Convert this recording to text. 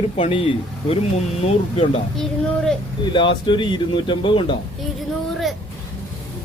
ഒരു പണി, ഒരു 300 റുപ്യ ഉണ്ടാ? 200. ലാസ്റ്റ് ഒരു 250 ഉണ്ടാ? 200.